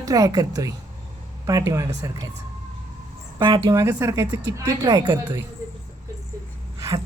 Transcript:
Try करतोय पाठीमागं सरकायचं, पाठीमागं सरकायचं, किती ट्राय करतोय. हात.